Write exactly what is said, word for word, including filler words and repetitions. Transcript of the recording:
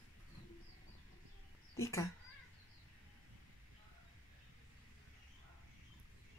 Tika.